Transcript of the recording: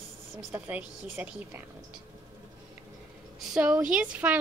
Some stuff that he said he found. So he is finally.